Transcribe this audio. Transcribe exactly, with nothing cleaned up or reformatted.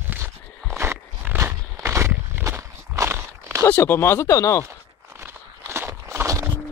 Tas jau pa mazu tev nav.